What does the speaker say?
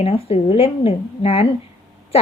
หนังสือเล่มหนึ่งนั้น